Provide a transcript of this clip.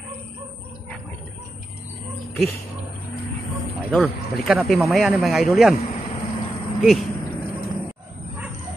Yan, mga idol. Okay. Mga idol, balikan natin mamaya ni mga idol yan. Okay.